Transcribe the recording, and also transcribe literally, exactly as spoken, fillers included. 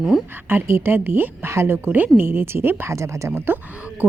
নুন, আর এটা দিয়ে ভালো করে নেড়ে চেড়ে ভাজা ভাজা মতো।